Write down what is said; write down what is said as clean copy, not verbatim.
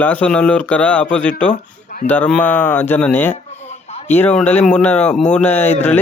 Glass ನಲ್ಲೂರ್ಕರ opposite ಧರ್ಮ ಜನನಿ. ಈ ರೌಂಡಲ್ಲಿ ಮೂರನೇ ಇದರಲ್ಲಿ.